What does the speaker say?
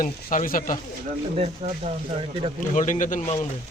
সার্ভিসারটা হোল্ডিংটা দেন মামুন রে।